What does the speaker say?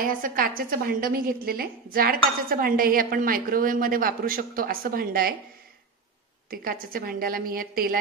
हे असं काचेचं भांडं मी घेतलेलं आहे, जाड काचेचं भांडं आहे, हे आपण मायक्रोवेव्हमध्ये वापरू शकतो असं भांडं आहे. ते काचेच्या भांड्याला मी या तेला.